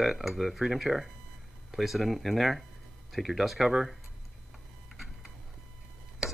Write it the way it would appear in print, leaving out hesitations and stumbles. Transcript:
Of the Freedom Chair, place it in there, take your dust cover,